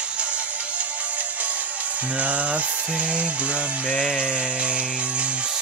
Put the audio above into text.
Nothing remains.